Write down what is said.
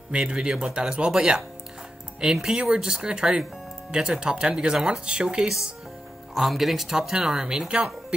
Made a video about that as well. But yeah, in PU we're just going to try to get to top 10 because I wanted to showcase getting to top 10 on our main account.